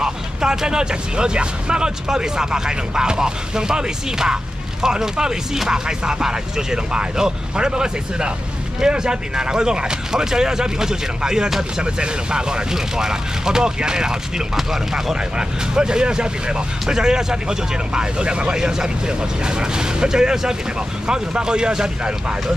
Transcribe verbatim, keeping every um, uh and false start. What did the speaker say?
大煎好食，钱好食，莫讲一包卖三百，开两百好无？两包卖四百，吼，两包卖四百，开三百来，少一两百的，好，你包括谁吃的？月亮虾饼啊，来我讲来，我要食月亮虾饼，我招一两百，月亮虾饼啥物煎的两百块来，煮两大来，我多起按呢啦，吼，一堆两百块，两百块来，来，我食月亮虾饼的无？要食月亮虾饼，我招一两百的，两百块月亮虾饼这两块钱来，来，要食月亮虾饼的无？烤两百块月亮虾饼来两百的。